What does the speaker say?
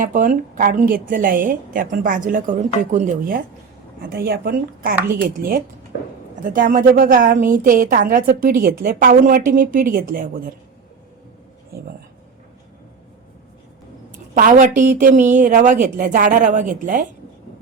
आपण काढून घेतलेलं आहे, ते आपण बाजूला करून फेकून देऊया. आता ही आपण कारली घेतली आहेत. आता त्यामध्ये बघा, मी ते तांदळाचं पीठ घेतलं आहे, पाऊण वाटी मी पीठ घेतलं आहे अगोदर. हे बघा, पाव वाटी ते मी रवा घेतला आहे, जाडा रवा घेतला आहे.